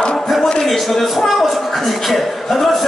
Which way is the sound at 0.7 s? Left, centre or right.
Centre.